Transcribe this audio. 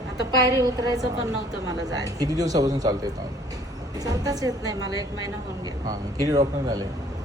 आता पायरी उतरायचं पण नव्हतं मला जायचं. किती दिवसापासून चालते येत? चालताच येत नाही मला, एक महिना होऊन गेला. हां, किती डॉक्टर झाले?